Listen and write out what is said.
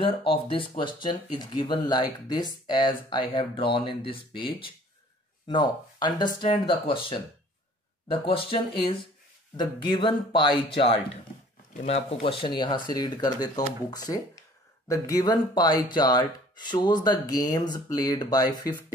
Of this question is given like this as I have drawn in this page. Now understand the question. The question is the given pie chart. मैं आपको question यहां से read कर देता हूं book से। The given pie chart shows the games played by 50